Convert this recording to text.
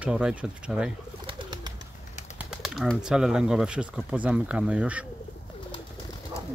Wczoraj, przedwczoraj. Ale cele lęgowe wszystko pozamykane już.